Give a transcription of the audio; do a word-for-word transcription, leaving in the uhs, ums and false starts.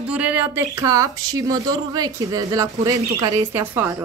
Durerea de cap și mă dor urechile de la curentul care este afară.